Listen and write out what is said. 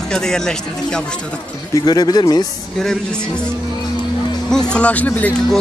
Ya da yerleştirdik, yapıştırdık gibi. Bir görebilir miyiz? Görebilirsiniz. Bu flashlı bileklik.